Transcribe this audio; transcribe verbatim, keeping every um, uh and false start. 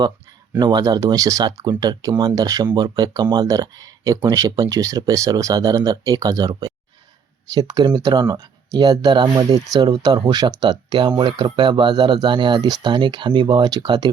नऊ हजार दोनशे सात क्विंटल, किमान दर शंभर रुपये, कमाल दर एकोणीसशे पंचवीस रुपये, सर्वसाधारण दर एक हजार रुपये. शेतकरी मित्रांनो, या दरामध्ये चढ उतार होऊ शकतात, त्यामुळे कृपया बाजारात जाण्याआधी स्थानिक हमीभावाची खात्री.